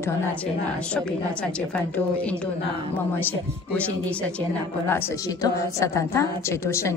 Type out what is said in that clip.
陀那揭那，娑毗那叉揭梵多，印度那摩摩悉，无心利舍揭那，波拉舍悉多，萨达他，揭多舍。